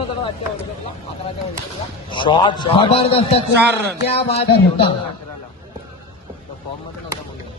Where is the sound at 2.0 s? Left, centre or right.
Centre.